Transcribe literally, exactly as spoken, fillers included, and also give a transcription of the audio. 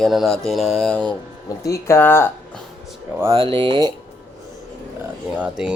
Lagyan na natin ng mantika sa kawali. At yung ating